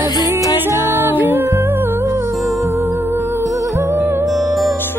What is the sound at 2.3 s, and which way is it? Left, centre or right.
Music, centre.